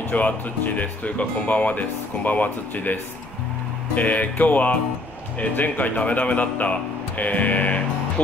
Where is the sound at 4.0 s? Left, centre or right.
Left.